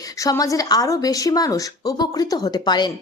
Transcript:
সমাজের আরও বেশি মানুষ উপকৃত হতে পারেন।